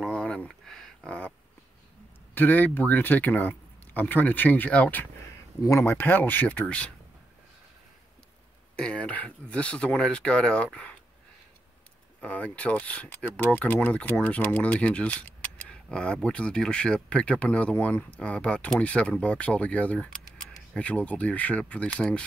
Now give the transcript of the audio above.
On, and today we're going to take I'm trying to change out one of my paddle shifters, and this is the one I just got out. I can tell it broke on one of the corners on one of the hinges. I went to the dealership, picked up another one, about 27 bucks altogether at your local dealership for these things.